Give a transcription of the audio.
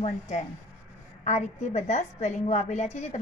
110. આ રીતે બધા સ્પેલિંગો આપેલા છે જે.